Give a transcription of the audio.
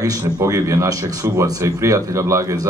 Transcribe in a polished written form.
Tragične pogibije našeg suborca i prijatelja Blage.